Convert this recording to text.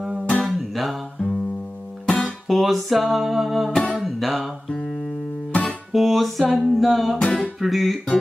Hosanna, Hosanna au plus haut.